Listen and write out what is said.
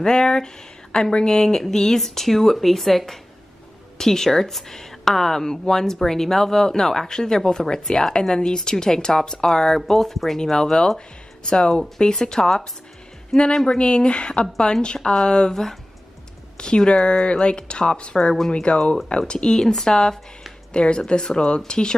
There, I'm bringing these two basic t-shirts. One's Brandy Melville. No, actually they're both Aritzia. And then these two tank tops are both Brandy Melville. So basic tops. And then I'm bringing a bunch of cuter like tops for when we go out to eat and stuff. There's this little t-shirt.